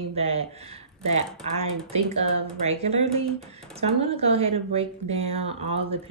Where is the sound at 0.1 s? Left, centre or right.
Centre.